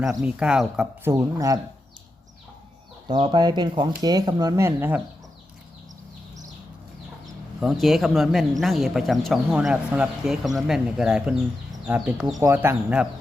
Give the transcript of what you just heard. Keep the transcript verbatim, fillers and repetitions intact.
นะครับมี เก้า กับ ศูนย์ นะครับ ต่อไปเป็นของเจ๊คำนวณแม่นนะครับ ของเจ๊คำนวณแม่นนั่งเอกประจำช่องห้อนะครับสำหรับเจ๊คำนวณแม่นเนี่ยก็ได้เพิ่นอ่าเป็นผู้ก่อตั้งนะครับ